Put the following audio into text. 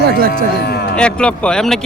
1 লাখ টাকা। 1 লক্ষ। এমনি কি?